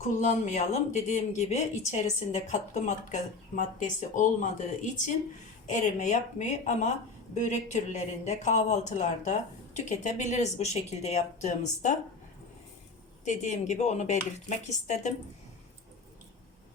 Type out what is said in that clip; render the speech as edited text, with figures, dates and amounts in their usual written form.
Kullanmayalım. Dediğim gibi içerisinde katkı maddesi olmadığı için erime yapmıyor ama börek türlerinde, kahvaltılarda tüketebiliriz bu şekilde yaptığımızda. Dediğim gibi onu belirtmek istedim.